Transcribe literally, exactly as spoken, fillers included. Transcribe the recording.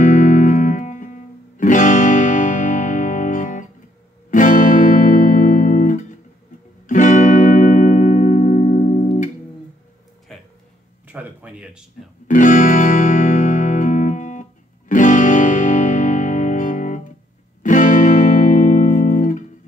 Okay, we'll try the pointy edge now.